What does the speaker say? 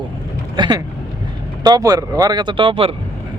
Topper, वर्गाचा topper.